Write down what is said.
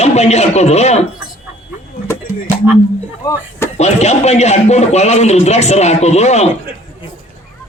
ಕೆಂಪ್ ಅಂಗಿ ಹಾಕೋದು, ಒಂದ್ ಕೆಂಪ್ ಅಂಗಿ ಹಾಕೊಂಡು ಕೊಳ್ಳಾಗ ಒಂದು ರುದ್ರಾಕ್ಷರ ಹಾಕೋದು.